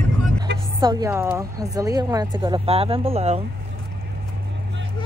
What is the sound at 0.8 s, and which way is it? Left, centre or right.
A woman's voice, centre.